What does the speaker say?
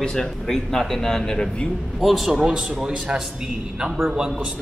Sa rate natin na ni-review. Also, Rolls-Royce has the number one customer